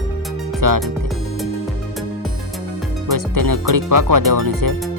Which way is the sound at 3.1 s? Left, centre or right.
Right.